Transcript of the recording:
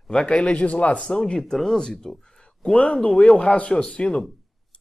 Vai cair legislação de trânsito. Quando eu raciocino